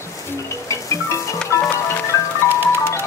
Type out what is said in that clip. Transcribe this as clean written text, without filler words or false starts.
(no speech)